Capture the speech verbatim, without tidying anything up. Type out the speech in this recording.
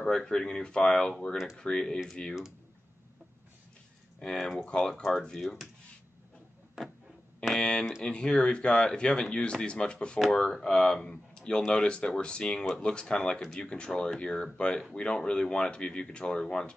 By creating a new file, we're going to create a view, and we'll call it card view. And in here we've got, if you haven't used these much before, um, you'll notice that we're seeing what looks kind of like a view controller here, but we don't really want it to be a view controller. We want it to